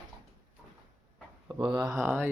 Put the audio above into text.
बघा हा.